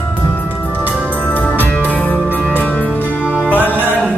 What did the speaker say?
(no speech)